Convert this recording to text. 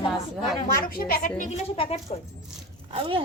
মাছ ভাগ হয়ে মারুফ সে প্যাকেট নিয়ে গেলে সে প্যাকেট কই? আমি।